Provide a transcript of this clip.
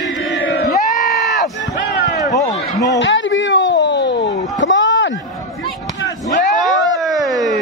Yes! Oh, no. NBO! Come on! Yes!